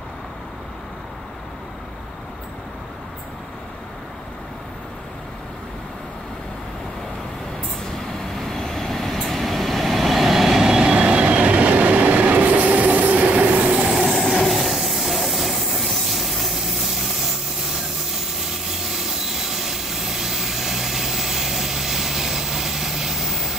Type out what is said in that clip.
(no speech)